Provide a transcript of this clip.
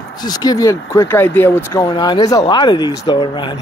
Just give you a quick idea what's going on. There's a lot of these though around.